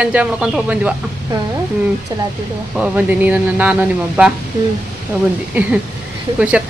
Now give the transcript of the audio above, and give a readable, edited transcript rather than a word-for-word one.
Enjoy ಮಾಡ್ಕೊಂತ ಹೋಗಿ ಬಂದಿವ. ಚಲೋ ಆತಿದ್ವ. ಹೋಗಿ ಬಂದಿ ನೀನು, ನಾನು, ನಿಮ್ಮಬ್ಬ ಹೋಗಿ ಬಂದ್ವಿ. ಖುಷಿ.